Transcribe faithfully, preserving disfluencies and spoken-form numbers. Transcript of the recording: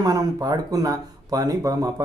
మనం పాడుకున్న పని బమ.